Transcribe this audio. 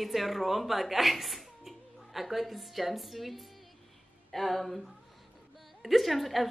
It's a romper, guys. I got this jumpsuit. This jumpsuit, I've